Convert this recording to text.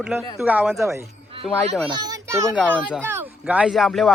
कुठलं? तू गावांचा भाई, तू माहिती आहे म्हणा, तू पण गावांचा. गाय जे आपल्या.